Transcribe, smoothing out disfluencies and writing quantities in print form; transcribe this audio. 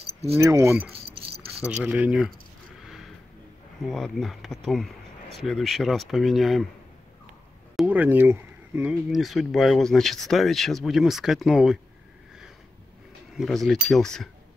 Не он, к сожалению. Ладно, потом в следующий раз поменяем. Уронил. Ну, не судьба его, значит, ставить. Сейчас будем искать новый. Разлетелся.